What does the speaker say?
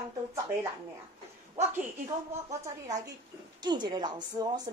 桌10个人尔。我去，伊讲我载你来去见一个老师，我讲啥。